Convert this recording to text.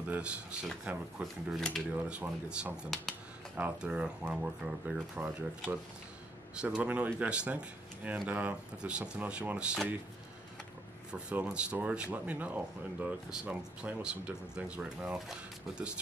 This is kind of a quick and dirty video. I just want to get something out there when I'm working on a bigger project. But I said, let me know what you guys think, and if there's something else you want to see for filament storage, let me know. And like I said, I'm playing with some different things right now, but this